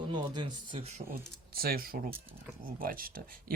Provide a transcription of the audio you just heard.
Ну, один з цих, от цей шуруп, ви бачите. І